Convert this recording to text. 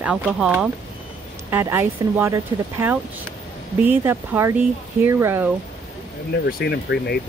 Alcohol. Add ice and water to the pouch. Be the party hero. I've never seen them pre-made.